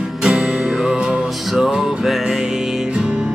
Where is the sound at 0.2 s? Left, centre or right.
Centre.